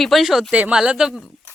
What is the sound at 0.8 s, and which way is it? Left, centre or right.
Speech, centre.